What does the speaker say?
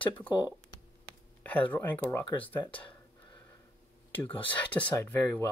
Typical Hasbro ankle rockers that do go side to side very well.